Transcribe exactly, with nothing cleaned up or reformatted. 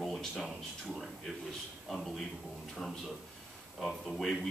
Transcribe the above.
Rolling Stones touring. It was unbelievable in terms of, of the way we